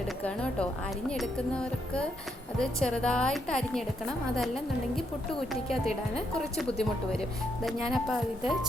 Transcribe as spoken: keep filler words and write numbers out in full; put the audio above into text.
എടുക്കുകയാണ് കേട്ടോ. അരിഞ്ഞെടുക്കുന്നവർക്ക് അത് ചെറുതായിട്ട് അരിഞ്ഞെടുക്കണം, അതല്ലെന്നുണ്ടെങ്കിൽ പുട്ടുകുറ്റിക്കകത്തിടാൻ കുറച്ച് ബുദ്ധിമുട്ട് വരും. ഞാനപ്പോൾ ഇത്.